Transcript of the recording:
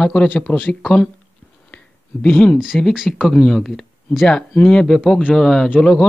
করেছে প্রশিক্ষণ বিহীন সিভিক শিক্ষক নিয়োগের, যা নিয়ে ব্যাপক জলঘর।